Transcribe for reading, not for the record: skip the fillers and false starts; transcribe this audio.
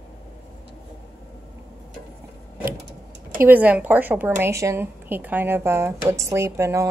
He was in partial brumation. He kind of would sleep and